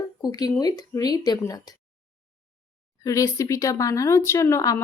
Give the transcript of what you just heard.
Cooking with Ri Debnath. রেসিপিটা বানানোর জন্য আমার।